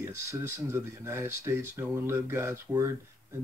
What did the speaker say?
As citizens of the United States, know and live God's Word, then